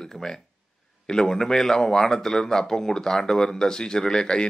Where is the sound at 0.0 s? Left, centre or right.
Centre.